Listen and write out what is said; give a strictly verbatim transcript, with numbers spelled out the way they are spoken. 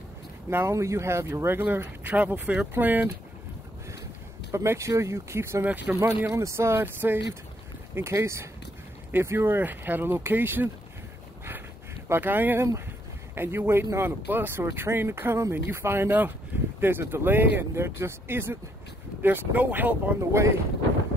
Not only you have your regular travel fare planned, but make sure you keep some extra money on the side saved in case if you're at a location like I am and you're waiting on a bus or a train to come and you find out there's a delay and there just isn't, there's no help on the way.